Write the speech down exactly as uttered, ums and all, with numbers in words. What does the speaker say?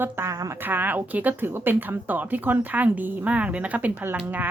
ก็ตามอะค่ะโอเค ก็ถือว่าเป็นคำตอบที่ค่อนข้างดีมากเลยนะคะ เป็นพลังงาน